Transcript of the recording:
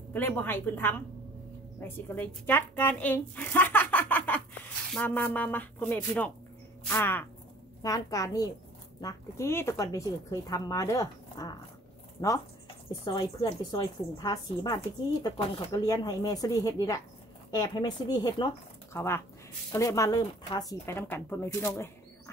ก็เลยบ่ให้เพิ่นทำ แม่ซีก็เลยจัดการเอง มา มา มา มา พ่อแม่พี่น้อง งานการนี่นะ ตะกี้แต่ก่อนแม่ซีก็เคยทำมาเด้อ เนาะ ไปซอยเพื่อน ไปซอยฝูงทาสีบ้าน ตะกี้แต่ก่อนเขาก็เรียนให้แม่สลีเฮ็ดนี่แหละ แอบให้แม่สลีเฮ็ดเนาะ เขาว่า ก็เลยมาเริ่มทาสีไปนำกัน พ่อแม่พี่น้องเอ้ย